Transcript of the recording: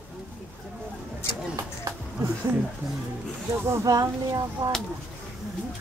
Joko family apana.